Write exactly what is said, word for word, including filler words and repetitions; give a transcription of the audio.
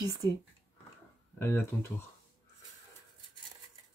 Allez, à ton tour.